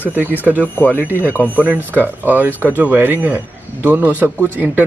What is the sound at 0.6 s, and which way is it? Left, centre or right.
Speech, left.